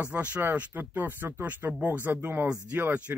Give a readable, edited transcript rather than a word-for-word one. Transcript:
Провозглашаю, что все то, что Бог задумал сделать через